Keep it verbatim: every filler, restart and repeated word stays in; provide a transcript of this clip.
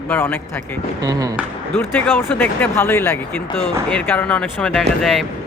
বার অনেক থাকে। হুম হুম দূর থেকে অবশ্য দেখতে ভালোই লাগে, কিন্তু এর কারণে অনেক সময় দেখা যায়।